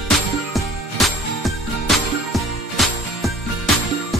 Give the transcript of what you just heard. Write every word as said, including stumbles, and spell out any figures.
(no speech)